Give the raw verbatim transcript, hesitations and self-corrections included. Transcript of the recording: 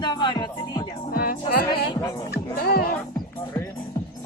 Договариваться, Лиля. Ага. Да.